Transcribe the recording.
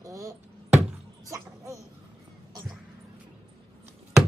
ए।